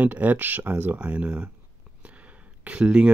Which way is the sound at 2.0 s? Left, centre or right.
Right.